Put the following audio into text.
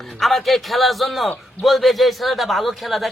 আমাকে খেলার জন্য বলবে যে এই ছেলেটা ভালো খেলা।